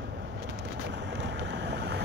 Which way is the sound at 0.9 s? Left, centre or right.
Right.